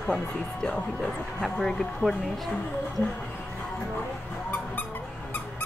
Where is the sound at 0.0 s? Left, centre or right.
Centre.